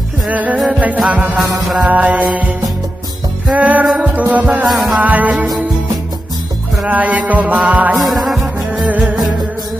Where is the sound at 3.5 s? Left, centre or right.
Centre.